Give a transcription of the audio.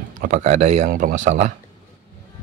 Apakah ada yang bermasalah?